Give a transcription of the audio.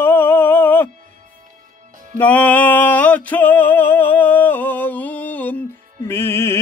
나 처음.